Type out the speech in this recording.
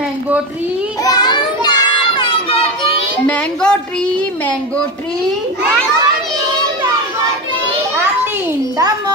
Mango tree, mango tree, mango tree, early in the